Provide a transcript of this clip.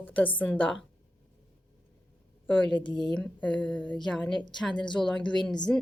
Noktasında öyle diyeyim. Yani kendinize olan güveninizin.